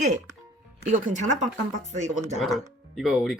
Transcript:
이거 그냥 장난감 박스 이거 뭔지 알아? 맞아. 이거 우리.